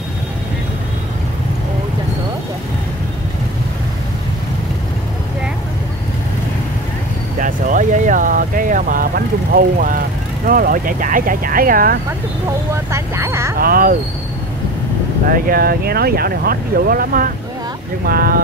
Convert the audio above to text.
Ôi trà sữa kìa. Trà sữa với cái mà bánh trung thu mà nó loại chảy chảy chảy chảy ra. Bánh trung thu tan chảy hả? Ờ. Nghe nói dạo này hot cái vụ đó lắm á. Nhưng mà.